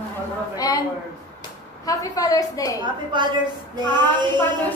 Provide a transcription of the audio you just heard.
And Happy Father's Day. Happy Father's Day. Happy Father's